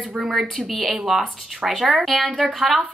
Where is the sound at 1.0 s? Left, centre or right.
Centre.